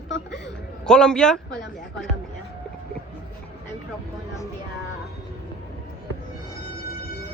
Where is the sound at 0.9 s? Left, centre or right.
Centre.